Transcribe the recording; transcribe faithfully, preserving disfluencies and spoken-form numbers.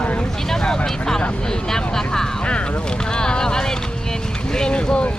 ชิโนบุมีสองสีดำกับขาว อ่ะ อ่าแล้วก็เลนเงิน เรนโก.